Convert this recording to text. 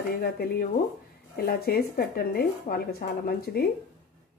సరిగా తెలియవు. ఇలా చేసి పెట్టండి, వాళ్ళకి చాలా మంచిది.